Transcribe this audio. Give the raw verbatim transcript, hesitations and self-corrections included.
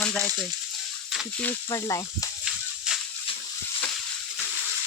जायचंय. किती ऊस पडलाय.